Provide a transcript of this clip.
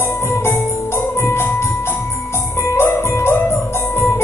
(no speech)